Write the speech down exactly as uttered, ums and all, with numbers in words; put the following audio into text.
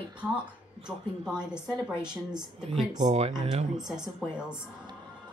Park, dropping by the celebrations, the Prince Be quiet and now. Princess of Wales.